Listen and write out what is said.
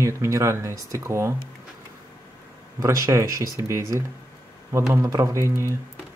Имеют минеральное стекло, вращающийся безель в одном направлении.